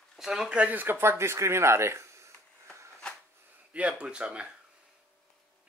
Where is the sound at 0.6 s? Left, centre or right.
Right.